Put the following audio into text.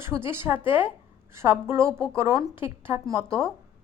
সুজির সাথে সবগুলো উপকরণ ঠিকঠাক মতো।